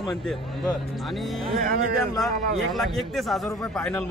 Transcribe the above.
म्हणते. आणि मी त्यांना 1,31,000 रुपये फायनल.